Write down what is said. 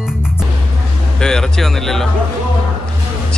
ഇറച്ചി വന്നില്ലല്ലോ.